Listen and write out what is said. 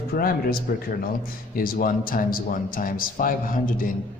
Parameters per kernel is 1 times 1 times 500.